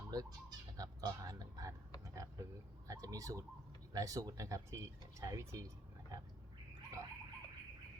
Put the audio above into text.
ลึกนะครับก็หาร 1,000 นะครับ หรืออาจจะมีสูตรอีกหลายสูตรนะครับที่ใช้วิธีนะครับ ก็